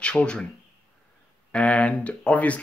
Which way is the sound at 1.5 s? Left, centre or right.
Centre.